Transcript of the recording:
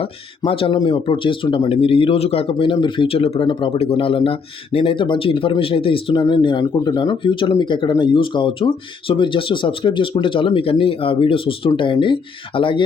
మా ఛానల్లో మేము అప్లోడ్ చేస్తుంటామండి. మీరు ఈ రోజు కాకపోయినా మీరు ఫ్యూచర్లో ఎప్పుడైనా ప్రాపర్టీ కొనాలన్నా నేనైతే మంచి ఇన్ఫర్మేషన్ అయితే ఇస్తున్నానని నేను అనుకుంటున్నాను. ఫ్యూచర్లో మీకు ఎక్కడైనా యూజ్ కావచ్చు. సో మీరు జస్ట్ సబ్స్క్రైబ్ చేసుకుంటే చాలు, మీకు అన్ని వీడియోస్ వస్తుంటాయండి. అలాగే.